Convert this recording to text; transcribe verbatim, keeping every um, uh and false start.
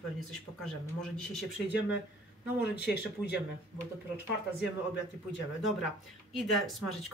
Pewnie coś pokażemy. Może dzisiaj się przejdziemy, no może dzisiaj jeszcze pójdziemy, bo dopiero czwarta, zjemy obiad i pójdziemy. Dobra, idę smażyć.